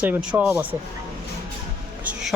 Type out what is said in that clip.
চাইবেন সব আছে।